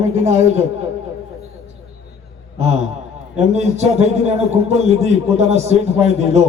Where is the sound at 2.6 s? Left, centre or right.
Right.